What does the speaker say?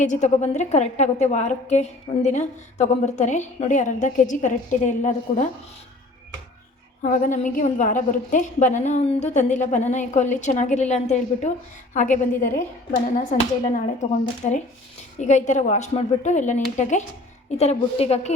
KG ತೊಗೊಬಂದರೆ correct ಆಗುತ್ತೆ. ವಾರಕ್ಕೆ ಒಂದಿನ ತೊಗೊಂಬರ್ತಾರೆ ನೋಡಿ. ಅರ್ಧ ಕೆಜಿ ಕರೆಕ್ಟ್ ಇದೆ ಎಲ್ಲದು ಕೂಡ. ಆವಾಗ ನಮಗೆ ಒಂದು ವಾರ ಬರುತ್ತೆ. ಬನಾನ ಒಂದು ತಂದಿಲ್ಲ. ಬನಾನ ಯಾಕೋ ಅಲ್ಲಿ ಚೆನ್ನಾಗಿರಲಿಲ್ಲ ಅಂತ ಹೇಳ್ಬಿಟ್ಟು ಹಾಗೆ ಬಂದಿದ್ದಾರೆ. ಬನಾನ ಸಂಜೆ ಇಲ್ಲ ನಾಳೆ ತೊಗೊಂಡು ಬರ್ತಾರೆ. ಈಗ ಈ ಥರ ವಾಶ್ ಮಾಡಿಬಿಟ್ಟು ಎಲ್ಲ ನೀಟಾಗಿ ಈ ಥರ ಬುಟ್ಟಿಗೆ ಹಾಕಿ.